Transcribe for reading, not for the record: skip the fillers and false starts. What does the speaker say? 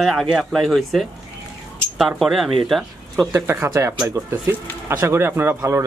আগে অ্যাপ্লাই হয়েছে, তারপরে আমি এটা প্রত্যেকটা খাঁচায় অ্যাপ্লাই করতেছি। আশা করি আপনারা ভালো।